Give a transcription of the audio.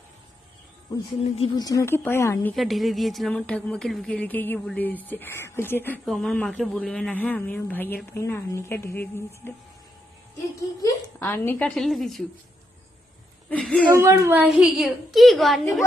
ওই জন্য দি বলছে নাকি পায়ে আর্নিকা ঢেলে দিয়েছিল। আমার ঠাকুমাকে লুকিয়ে লুকিয়ে গিয়ে বলে এসেছে, বলছে তো আমার মাকে বলবে না, হ্যাঁ আমি আমার ভাইয়ের পায়ে না আর্নিকা ঢেলে দিয়েছিল। কি কি কি? আর্নিকা ঠেলে দিছু? আমার মাকে গিয়ে কি গো?